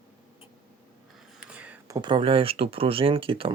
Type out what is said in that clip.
Поправляєш ту пружинки там.